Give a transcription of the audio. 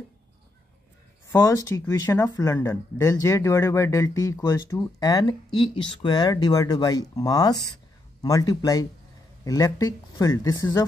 First equation of London, del J divided by del T equals to N E square divided by mass multiply electric field. This is the